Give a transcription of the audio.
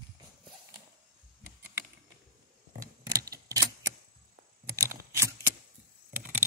(no speech)